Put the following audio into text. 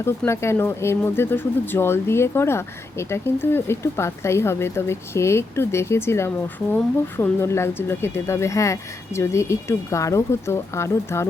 থাকুক না কেন, এর মধ্যে তো শুধু জল দিয়ে করা, এটা কিন্তু একটু পাতলাই হবে। তবে খেয়ে একটু দেখেছিলাম, অসম্ভব সুন্দর লাগছিল খেতে। তবে হ্যাঁ, যদি একটু গাঢ় হতো আরও দারুণ।